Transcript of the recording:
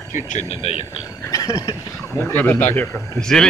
Чуть-чуть не доехали. Ну, где-то так. Зелень.